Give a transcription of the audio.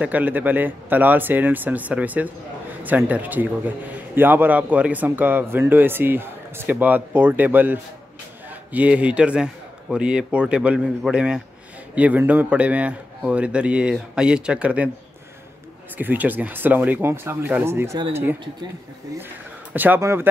Check कर लेते पहले Talal sale and services centre, ठीक हो गया। यहाँ पर आपको हर किस्म का विंडो एसी, उसके बाद पोर्टेबल ये हीटर्स हैं और ये पोर्टेबल में भी पड़े हुए हैं, ये विंडो में पड़े हुए हैं। और इधर ये आइए चेक करते हैं इसके फीचर्स क्या हैं। अस्सलाम वालेकुम, क्या हाल है सदीक? ठीक है, ठीक है। अच्छा, आप हमें बताएं।